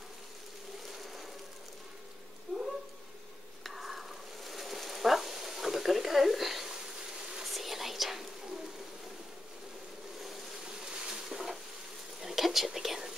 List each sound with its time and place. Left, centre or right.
3.6 s a sound: centre
7.4 s whispering: centre
10.7 s bee: centre
11.2 s stir: centre
12.2 s whispering: centre